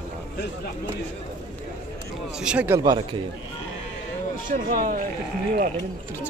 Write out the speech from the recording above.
Cḥal igga lbaraka-ya?